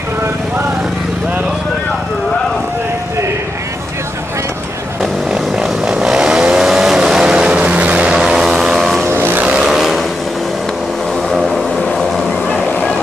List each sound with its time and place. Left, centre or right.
5.0 s vehicle: centre
8.1 s vehicle: centre
9.0 s vehicle: right
9.4 s vehicle: centre
9.7 s vehicle: centre